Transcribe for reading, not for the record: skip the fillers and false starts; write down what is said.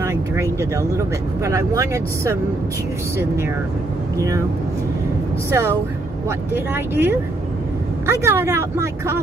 I drained it a little bit, but I wanted some juice in there, you know. So what did I do? I got out my coffee.